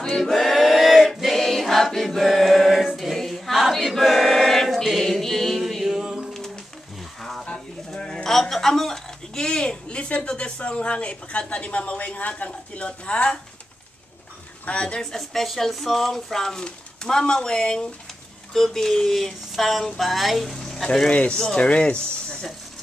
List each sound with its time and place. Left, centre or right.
0.1 s choir: centre
2.9 s a capella: centre
3.7 s choir: centre
5.9 s a sound: centre
6.3 s a sound: centre
7.4 s speech: centre
14.6 s a woman's voice: left
15.0 s speech: centre
21.1 s a woman's voice: left